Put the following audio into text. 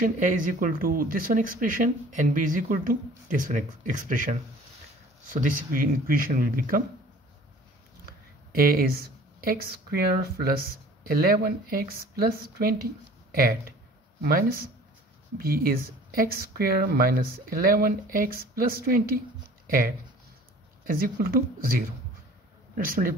A is equal to this one expression and B is equal to this one expression. So this equation will become A is x square plus 11x plus 28 minus B is x square minus 11x plus 28 is equal to 0. Let's multiply.